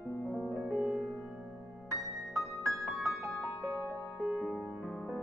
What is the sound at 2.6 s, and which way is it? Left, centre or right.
Music, centre.